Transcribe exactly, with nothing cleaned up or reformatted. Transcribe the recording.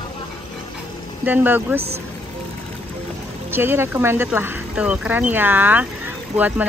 Dan bagus. Jadi recommended lah. Tuh, keren ya. Buat